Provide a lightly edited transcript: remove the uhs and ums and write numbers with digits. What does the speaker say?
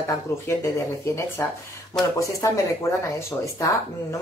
Tan crujiente de recién hecha. Bueno, pues estas me recuerdan a eso. Está, no.